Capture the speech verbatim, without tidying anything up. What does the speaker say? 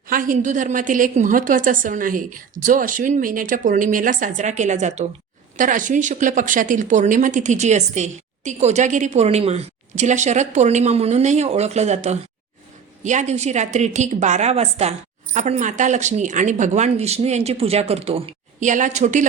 हा हिंदू धर्मातील एक महत्त्वाचा सण आहे, जो अश्विन महिन्याच्या पौर्णिमेला साजरा केला जातो. तर अश्विन शुक्ल पक्षातील पौर्णिमा तिथी जी असते ती कोजागिरी पौर्णिमा, जिला शरद पौर्णिमा म्हणूनही ओळखलं जातं. या दिवशी रात्री ठीक बारा वाजता आपण माता लक्ष्मी आणि भगवान विष्णू यांची पूजा करतो. याला छोटी.